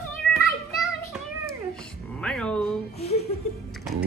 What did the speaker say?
Hair, I don't hair. Smile.